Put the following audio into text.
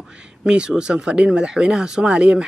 Miis uusan fadhin madaxweynaha Soomaaliya.